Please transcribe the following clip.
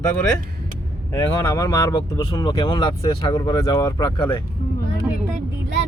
করে এখন আমার মার বক্তব্য শুনবো, কেমন লাগছে সাগর পাড়ে যাওয়ার প্রাককালে।